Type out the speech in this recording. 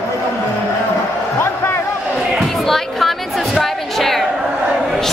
Please like, comment, subscribe, and share.